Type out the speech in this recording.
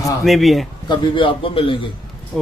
जितने भी हैं कभी भी आपको मिलेंगे।